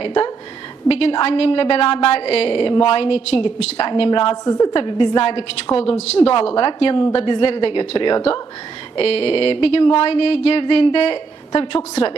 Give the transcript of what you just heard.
Bir gün annemle beraber muayene için gitmiştik. Annem rahatsızdı. Tabii bizler de küçük olduğumuz için doğal olarak yanında bizleri de götürüyordu. Bir gün muayeneye girdiğinde tabii çok sıra